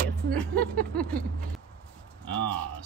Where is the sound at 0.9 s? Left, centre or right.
Centre.